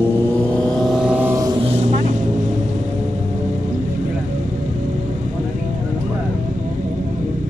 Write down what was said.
Mana?